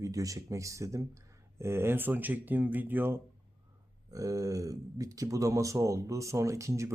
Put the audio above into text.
Video çekmek istedim. En son çektiğim video bitki budaması oldu. Sonra ikinci